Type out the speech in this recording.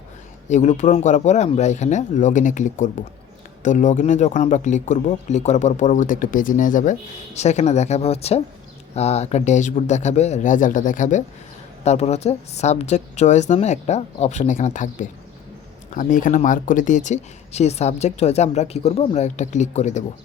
এগুলো পূরণ করার পরে আমরা এখানে লগ ইনে ক্লিক করব। তো লগ ইনে যখন আমরা ক্লিক করব, ক্লিক করার পর পরবর্তী একটা পেজে নিয়ে যাবে। সেখানে দেখাবে হচ্ছে একটা ড্যাশবোর্ড দেখাবে, রেজাল্টটা দেখাবে, তারপর হচ্ছে সাবজেক্ট চয়েস নামে একটা অপশান এখানে থাকবে। আমি এখানে মার্ক করে দিয়েছি। সেই সাবজেক্ট চয়েসে আমরা কী করব, আমরা একটা ক্লিক করে দেব।